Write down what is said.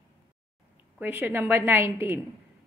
Question number 19.